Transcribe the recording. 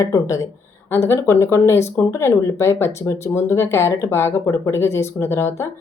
ఉంటుంది. అందుకని కొన్ని కొన్ని వేసుకుంటూ నేను ఉల్లిపాయ, పచ్చిమిర్చి, ముందుగా క్యారెట్ బాగా పొడి పొడిగా చేసుకున్న తర్వాత.